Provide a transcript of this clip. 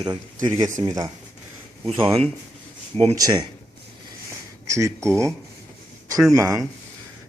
드리겠습니다. 우선 몸체, 주입구, 풀망,